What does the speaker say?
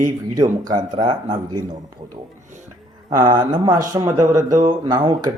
ಈ ವಿಡಿಯೋ ಮುಖಾಂತರ ನಾವಿಲ್ಲಿ ನೋಡ್ಬೋದು. ನಮ್ಮ ಆಶ್ರಮದವರದ್ದು ನಾವು.